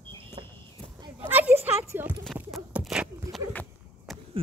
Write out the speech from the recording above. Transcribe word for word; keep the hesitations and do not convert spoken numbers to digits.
I just had to.